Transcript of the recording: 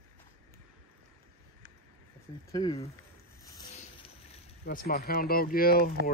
I see two. That's my hound dog yell, or